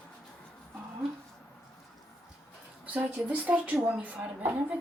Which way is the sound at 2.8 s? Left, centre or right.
Right.